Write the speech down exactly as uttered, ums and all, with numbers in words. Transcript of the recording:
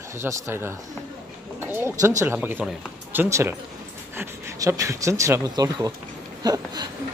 여자 스타일은 꼭 전체를 한 바퀴 도네요. 전체를. 쇼핑 전체를 한번 돌고.